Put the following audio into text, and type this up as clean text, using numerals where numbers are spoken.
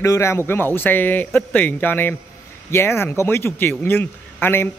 Đưa ra một cái mẫu xe ít tiền cho anh em, giá thành có mấy chục triệu nhưng anh em.